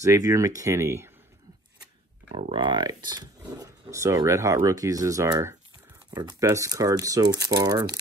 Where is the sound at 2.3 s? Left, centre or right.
Right.